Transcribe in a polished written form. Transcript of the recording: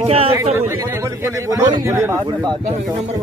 क्या आपका? बोलिए।